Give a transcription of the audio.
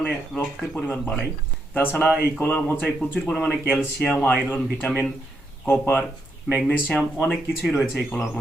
রক্তের পরিমাণ বাড়ায়। তাছাড়া এই কলার মোচায় প্রচুর পরিমাণে calcium, iron, vitamin, copper, magnesium অনেক কিছুই রয়েছে এই কলার।